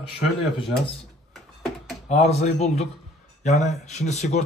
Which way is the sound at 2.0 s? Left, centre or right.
Left.